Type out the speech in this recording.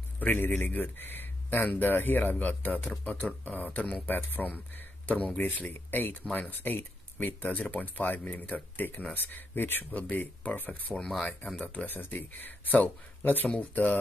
Really, really good. And here I've got the thermal pad from Thermal Grizzly 8-8 with 0.5 millimeter thickness, which will be perfect for my M.2 SSD. So let's remove the